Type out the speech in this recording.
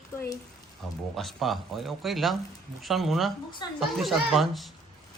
Ko eh. Ah, bukas pa. Okay, okay lang. Buksan muna. Buksan At least advance.